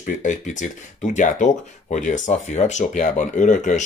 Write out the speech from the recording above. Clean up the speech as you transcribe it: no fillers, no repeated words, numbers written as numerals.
Egy picit. Tudjátok, hogy Safi webshopjában örökös.